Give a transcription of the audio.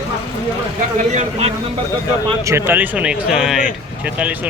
4661, 4600.